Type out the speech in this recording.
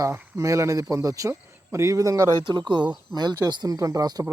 మేలు అనేది పొందొచ్చు. మరి ఈ విధంగా రైతులకు మేలు చేస్తున్నటువంటి రాష్ట్ర.